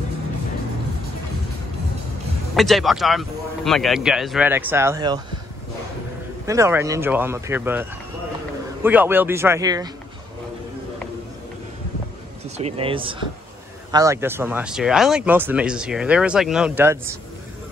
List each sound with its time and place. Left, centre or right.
2.5 s speech: centre
6.4 s speech: centre
8.8 s speech: centre
12.5 s speech: centre